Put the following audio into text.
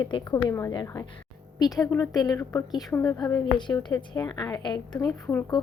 খেতে খুবই মজার হয়। পিঠাগুলো তেলের উপর কি সুন্দরভাবে ভেসে উঠেছে আর একদমই ফুলকো।